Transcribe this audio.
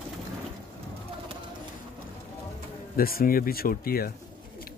दसवीं अभी छोटी है।